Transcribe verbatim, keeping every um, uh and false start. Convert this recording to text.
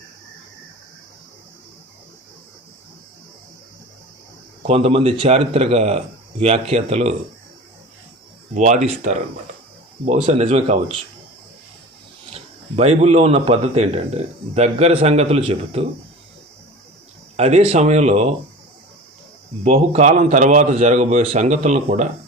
కొంతమంది చారిత్రక వ్యాఖ్యాతలు వాదిస్తారనమాట. బహుశా నిజమే కావచ్చు. బైబిల్లో ఉన్న పద్ధతి ఏంటంటే, దగ్గర సంగతులు చెబుతూ అదే సమయంలో బహుకాలం తర్వాత జరగబోయే సంగతులను కూడా.